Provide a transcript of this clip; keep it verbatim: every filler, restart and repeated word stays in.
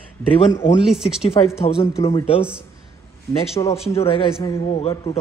Driven only sixty five thousand kilometers. Next वाला option जो रहेगा इसमें वो होगा।